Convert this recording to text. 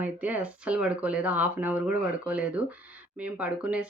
అయితే అస్సలు పడుకోలేదు. Half an hour కూడా పడుకోలేదు. మేము పడుకునే.